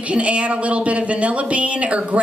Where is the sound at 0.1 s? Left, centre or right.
Right.